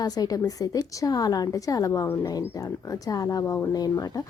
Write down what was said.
Glass items అయితే చాలా అంటే చాలా బాగున్నాయి, చాలా బాగున్నాయి అన్నమాట.